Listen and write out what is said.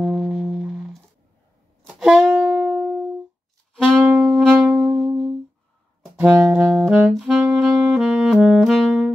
(no speech)